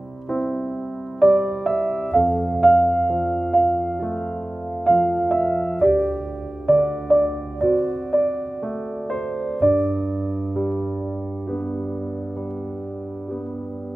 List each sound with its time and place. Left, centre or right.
0.3 s music: centre
10.6 s music: left